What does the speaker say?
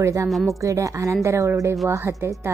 ഇപ്പോഴിതാ മമ്മൂക്കയുടെ അനന്തരവളുടെ വിവാഹത്തിൽ.